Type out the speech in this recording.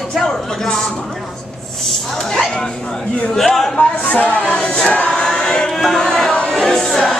Tell her. You are my sunshine, my only sunshine.